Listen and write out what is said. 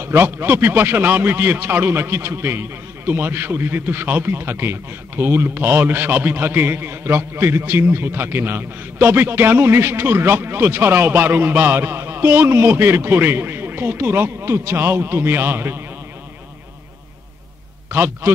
রক্ত পিপাসা না মিটিয়ে ছাড়ো না কিছুতেই। তোমার শরীরে তো সবই থাকে, ফুল ফল সবই থাকে, রক্তের চিহ্ন থাকে না। তবে কেন নিষ্ঠুর রক্ত ঝরাও বারংবার? কোন মোহের ঘোরে কত রক্ত চাও তুমি আর? খাদ্য।